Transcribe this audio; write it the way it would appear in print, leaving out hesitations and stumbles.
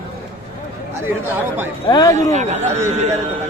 আরে এটা তো আরো পাই। এই গুরু। আরে।